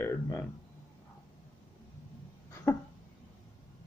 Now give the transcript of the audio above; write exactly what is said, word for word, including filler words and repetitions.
Man.